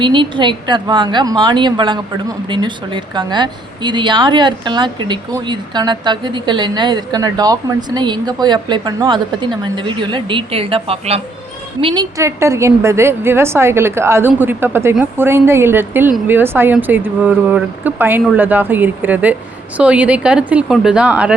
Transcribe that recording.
Mini tractor வாங்க மானியம் வழங்கப்படும் அப்படின்னு சொல்லியிருக்காங்க. இது யார் யாருக்கெல்லாம் கிடைக்கும், இதுக்கான தகுதிகள் என்ன, இதற்கான டாக்குமெண்ட்ஸ்னால் எங்கே போய் அப்ளை பண்ணணும், அதை பற்றி நம்ம இந்த வீடியோவில் டீட்டெயில்டாக பார்க்கலாம். மினி டிராக்டர் என்பது விவசாயிகளுக்கு, அதுவும் குறிப்பாக பார்த்திங்கன்னா குறைந்த இடத்தில் விவசாயம் செய்து வருபவர்களுக்கு பயனுள்ளதாக இருக்கிறது. ஸோ இதை கருத்தில் கொண்டு தான்.